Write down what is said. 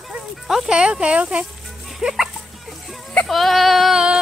Okay. Whoa.